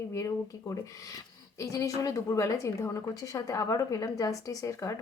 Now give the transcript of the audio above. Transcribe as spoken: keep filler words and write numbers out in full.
বেরোবো কী করে, এই জিনিসগুলো দুপুরবেলায় চিন্তাভাবনা করছি। সাথে আবারও পেলাম জাস্টিসের কার্ড।